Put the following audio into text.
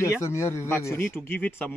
But you need to give it some.